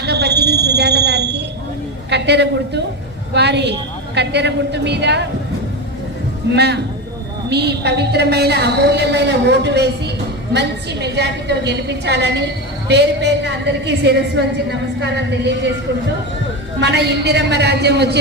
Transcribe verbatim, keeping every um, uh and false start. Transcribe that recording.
నాగబత్తిని సుజాత గారికి కత్తెర గుర్తు, వారి కత్తెర గుర్తు మీద మా మీ పవిత్రమైన అమూల్యమైన ఓటు వేసి మంచి మెజార్టీతో గెలిపించాలని పేరు పేరున అందరికీ శిరస్సు వంచి నమస్కారం తెలియజేసుకుంటూ, మన ఇందిరమ్మ రాజ్యం వచ్చే.